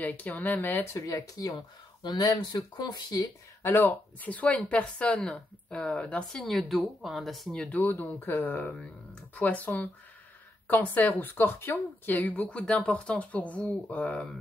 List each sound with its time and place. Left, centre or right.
0.0 s a woman's voice: left
0.9 s speech: left
3.6 s speech: left
6.5 s speech: centre
7.5 s speech: centre
7.8 s a woman's voice: left